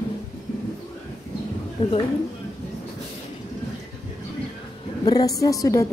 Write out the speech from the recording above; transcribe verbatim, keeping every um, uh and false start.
Berasnya sudah.